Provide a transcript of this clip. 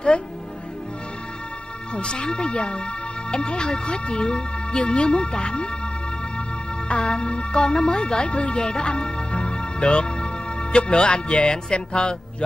Thế? Hồi sáng tới giờ em thấy hơi khó chịu, dường như muốn cảm. À, con nó mới gửi thư về đó anh. Được, chút nữa anh về anh xem thơ rồi.